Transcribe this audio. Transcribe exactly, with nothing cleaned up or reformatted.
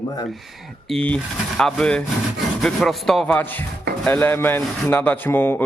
I aby wyprostować element, nadać mu